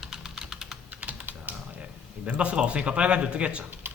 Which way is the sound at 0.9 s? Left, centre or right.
Right.